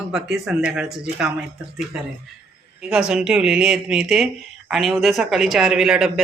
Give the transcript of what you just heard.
मग बाकी संध्याकाळचं जे काम आहे तर ते करेल. घासून ठेवलेली आहेत मी इथे आणि उद्या सकाळी 4 वेळा डब्यात.